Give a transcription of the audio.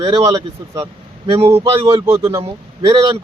వేరే వాళ్ళకి ఇస్తారు సార్. మేము ఉపాధి కోల్పోతున్నాము, వేరే దానికి.